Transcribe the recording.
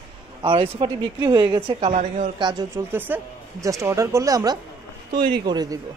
আর এই সোফাটি বিক্রি হয়ে গেছে, কালারিংয়ের কাজও চলতেছে। জাস্ট অর্ডার করলে আমরা তৈরি করে দিব।